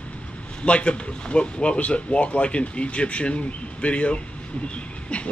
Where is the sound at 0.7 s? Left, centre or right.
Left.